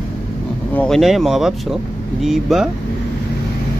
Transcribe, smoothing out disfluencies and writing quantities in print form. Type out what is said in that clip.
Okay na yan mga paps, oh. Di ba?